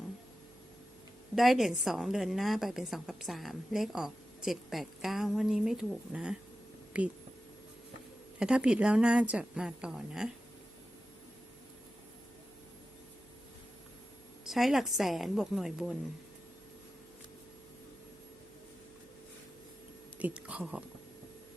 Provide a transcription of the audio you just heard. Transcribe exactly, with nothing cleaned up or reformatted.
ได้เด่นสองเดินหน้าไปเป็นสองกับสามเลขออกเจ็ดแปดเก้าวันนี้ไม่ถูกนะ ผิด แต่ถ้าผิดแล้วน่าจะมาต่อนะ ใช้หลักแสนบวกหน่วยบน ติดขอบ